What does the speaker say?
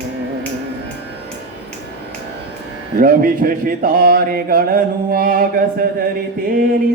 Ravi Shashi ತಾರೆಗಳನ್ನು ಆಗಸದಲ್ಲಿ Teli.